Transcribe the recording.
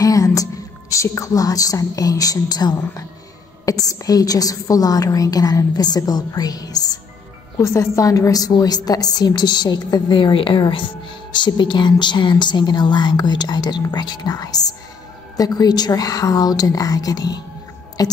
Hand, she clutched an ancient tome, its pages fluttering in an invisible breeze. With a thunderous voice that seemed to shake the very earth, she began chanting in a language I didn't recognize. The creature howled in agony.